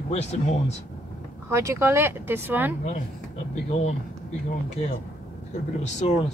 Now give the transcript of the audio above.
Western horns. How do you call it? This one? No, a big horn cow. It's got a bit of a sore on.